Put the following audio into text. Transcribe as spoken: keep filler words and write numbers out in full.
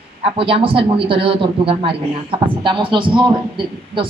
Apoyamos el monitoreo de tortugas marinas, capacitamos los jóvenes, los